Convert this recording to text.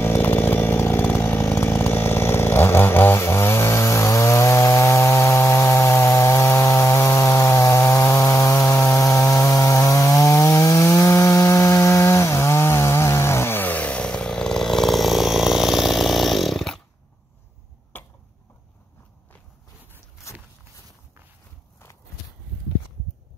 (no speech)